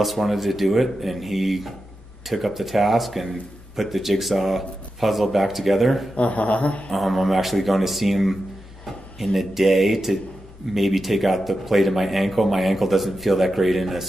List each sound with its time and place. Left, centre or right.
0.0 s a man's voice: centre
6.1 s speech: left
6.9 s a man's voice: centre